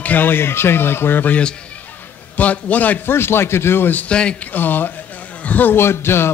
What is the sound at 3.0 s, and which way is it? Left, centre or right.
Speech, left.